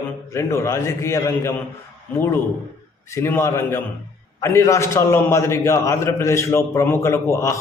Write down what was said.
2 రాజకీయ రంగం, 3 సినిమా రంగం. అన్ని రాష్ట్రాల్లో మాదిరిగా ఆంధ్రప్రదేశ్లో ప్రముఖులకు.